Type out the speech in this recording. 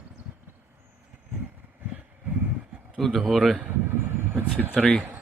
Тут гори, оці три.